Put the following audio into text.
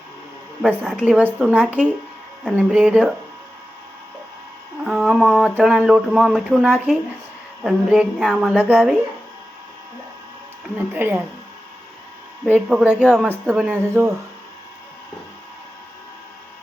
બસ આટલી વસ્તુ નાખી અને બ્રેડ આમાં ચણાના લોટમાં મીઠું નાખી અને બ્રેડને આમાં લગાવી અને તળ્યા. બ્રેડ પકોડા કેવા મસ્ત બન્યા છે, જુઓ.